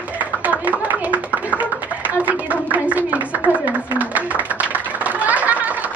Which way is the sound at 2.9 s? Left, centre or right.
Right.